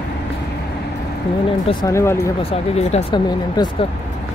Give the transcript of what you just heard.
Main entrance आने वाली है, बस आगे गेट है इसका मेन एंट्रेंस का।